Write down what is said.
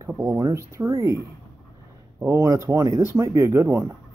Couple of winners. 3. Oh, and a 20. This might be a good one.